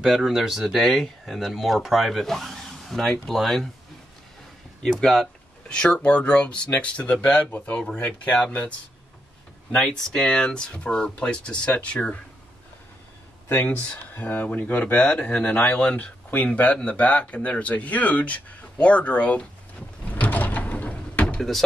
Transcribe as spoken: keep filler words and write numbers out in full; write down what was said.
Bedroom, there's the day and then more private night blind. You've got shirt wardrobes next to the bed with overhead cabinets, nightstands for a place to set your things uh, when you go to bed, and an island queen bed in the back, and there's a huge wardrobe to the side.